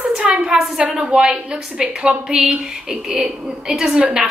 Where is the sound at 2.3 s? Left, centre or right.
Right.